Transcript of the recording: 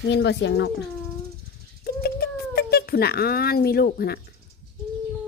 ยินบ่เสียงนกนะ ติ๊กติ๊กติ๊กติ๊กติ๊กพุ่นน่ะอ่านมีลูกพุ่นน่ะ.